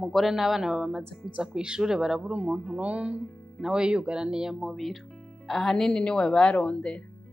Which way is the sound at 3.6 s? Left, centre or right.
Centre.